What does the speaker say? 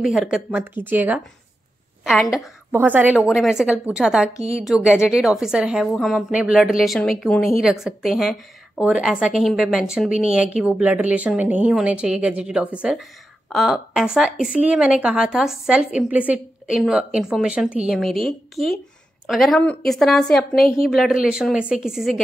भी हरकत मत कीजिएगा। एंड बहुत सारे लोगों ने मेरे से कल पूछा था कि जो गैजेटेड ऑफिसर है वो हम अपने ब्लड रिलेशन में क्यों नहीं रख सकते हैं, और ऐसा कहीं पे मेंशन भी नहीं है कि वो ब्लड रिलेशन में नहीं होने चाहिए गैजेटेड ऑफिसर। ऐसा इसलिए मैंने कहा था, self implicit information थी ये मेरी, कि अगर हम इस तरह से अपने ही ब्लड रिलेशन में से किसी से